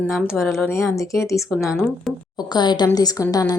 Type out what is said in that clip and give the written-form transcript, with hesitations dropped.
త్వరలోనే, అందుకే తీసుకున్నాను. ఒక్క ఐటెం తీసుకుంటాను.